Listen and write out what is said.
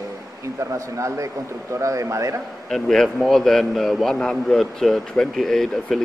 Internacional de Constructora de Madera. And we have more than 128 affiliates.